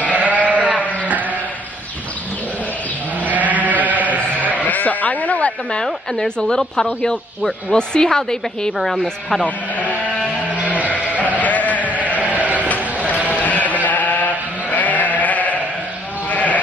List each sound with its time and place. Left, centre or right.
0.1 s sheep: right
3.3 s sheep: right
4.6 s sheep: left
6.1 s speech: centre
9.4 s sheep: left
10.6 s sheep: right
11.3 s sheep: left
12.3 s sheep: right
12.6 s sheep: left